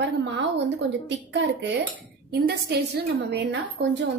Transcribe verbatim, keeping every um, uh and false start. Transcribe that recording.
பாருங்க, மாவு வந்து கொஞ்சம் திக்கா இருக்கு. இந்த ஸ்டேஜ்ல நம்ம வேணா கொஞ்சம்.